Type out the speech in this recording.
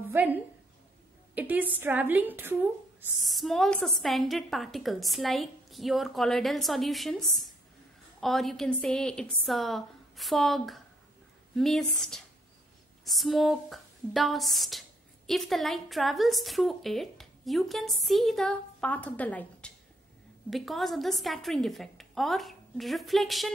When it is traveling through small suspended particles like your colloidal solutions, or you can say it's a fog, mist, smoke, dust. If the light travels through it, you can see the path of the light because of the scattering effect or reflection.